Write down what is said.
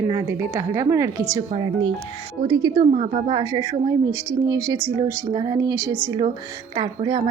না দেবে, তাহলে আমার আর কিছু করার নেই। ওদিকে তো মা বাবা আসার সময় মিষ্টি নিয়ে এসেছিলো, সিঙ্গারা নিয়ে এসেছিলো, তারপরে।